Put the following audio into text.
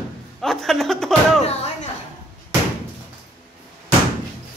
Thanlou tua ro.